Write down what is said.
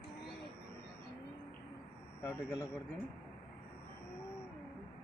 ଆଉ ଟିକେ ଗେଲ କରିଦିଅନି।